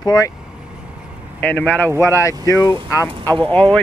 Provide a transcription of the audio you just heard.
And no matter what I do, I will always.